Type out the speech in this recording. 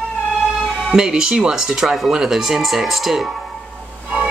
Maybe she wants to try for one of those insects too.